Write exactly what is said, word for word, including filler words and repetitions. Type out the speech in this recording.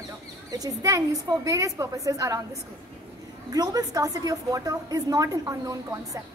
Which is then used for various purposes around the school. Global scarcity of water is not an unknown concept.